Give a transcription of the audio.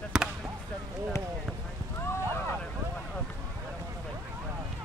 That's why I'm gonna be setting it back. I don't wanna like.